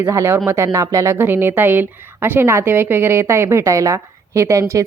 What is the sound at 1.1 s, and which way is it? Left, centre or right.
A woman's voice, right.